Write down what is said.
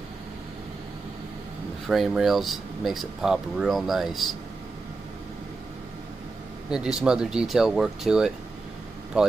And the frame rails makes it pop real nice. I'm going to do some other detail work to it. Probably